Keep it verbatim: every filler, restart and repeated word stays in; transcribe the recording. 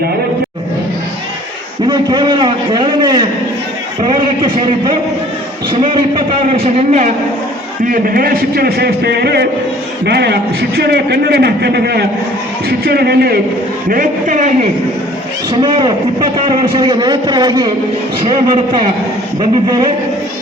ಇದು ಕೇವಲ ಎರಡನೇ ಪ್ರವರ್ಗಕ್ಕೆ ಸೇರಿದ್ದು. ಸುಮಾರು ಇಪ್ಪತ್ತಾರು ವರ್ಷದಿಂದ ಈ ಮಹಿಳಾ ಶಿಕ್ಷಣ ಸಂಸ್ಥೆಯವರು ಬಹಳ ಶಿಕ್ಷಣ, ಕನ್ನಡ ಮಾಧ್ಯಮದ ಶಿಕ್ಷಣದಲ್ಲಿ ನಿರಂತರವಾಗಿ ಸುಮಾರು ಇಪ್ಪತ್ತಾರು ವರ್ಷಗಳಿಗೆ ನಿರಂತರವಾಗಿ ಸೇವೆ ಮಾಡುತ್ತಾ ಬಂದಿದ್ದೇವೆ.